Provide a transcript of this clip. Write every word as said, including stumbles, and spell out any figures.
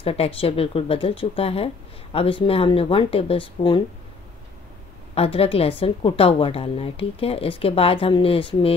इसका टेक्सचर बिल्कुल बदल चुका है। अब इसमें हमने one table spoon अदरक लहसुन कुटा हुआ डालना है, ठीक है। इसके बाद हमने इसमें।